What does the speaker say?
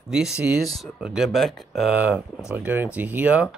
This is, I'll go back, if I go into here,